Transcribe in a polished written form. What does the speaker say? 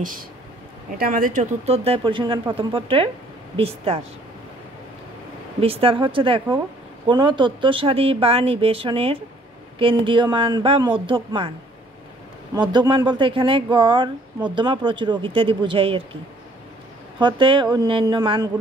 এটা আমাদের চতুর্থ অধ্যায় পরিসংখ্যান প্রথম পত্রের বিস্তার। বিস্তার হচ্ছে দেখো, কোনো তথ্য সারি বা নিবেশনের কেন্দ্রীয় মান বা মধ্যক মান, মধ্যক মান বলতে এখানে গড়, মধ্যমা, প্রচুরক ইত্যাদি বোঝাই আর কি, হতে অন্যান্য মানগুলো।